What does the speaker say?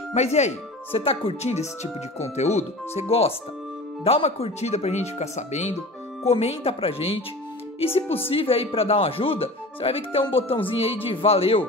Mas e aí, você tá curtindo esse tipo de conteúdo? Você gosta? Dá uma curtida pra gente ficar sabendo, comenta pra gente e se possível aí pra dar uma ajuda, você vai ver que tem um botãozinho aí de valeu.